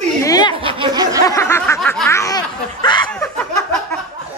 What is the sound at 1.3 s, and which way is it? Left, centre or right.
Snicker, centre.